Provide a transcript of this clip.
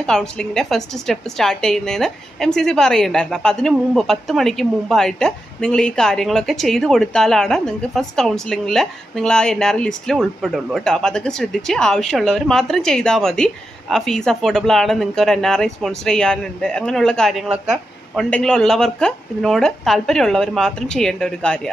കൗൺസിലിങ്ങിന്റെ first step start ചെയ്യുന്നതെന്ന് MCC പറയുന്നുണ്ടായിരുന്നു. അപ്പോൾ അതിന് മുമ്പ് 10 മണിക്ക് മുമ്പായിട്ട് നിങ്ങൾ ഈ കാര്യങ്ങളൊക്കെ ചെയ്തു കൊടുത്താലാണ് നിങ്ങൾക്ക് ഫസ്റ്റ് കൗൺസിലിങ്ങിൽ നിങ്ങൾ ആ NRI ലിസ്റ്റിൽ ഉൾപ്പെടുള്ളൂ കേട്ടോ. അപ്പോൾ അതൊക്കെ ശ്രദ്ധിച്ച് ആവശ്യമുള്ളവർ മാത്രം ചെയ്താൽ മതി. ആ ഫീസ് അഫോർഡബിൾ ആണ്, നിങ്ങൾക്ക് ഒരു NRI sponsor ചെയ്യാനുണ്ട്, അങ്ങനെയുള്ള കാര്യങ്ങളൊക്കെ ഉണ്ടെങ്കിലുള്ളവർക്ക് ഇതിനോട് താല്പര്യമുള്ളവർ മാത്രം ചെയ്യേണ്ട ഒരു കാര്യമാണ്.